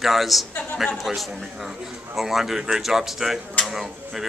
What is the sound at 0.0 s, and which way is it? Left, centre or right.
Speech, centre.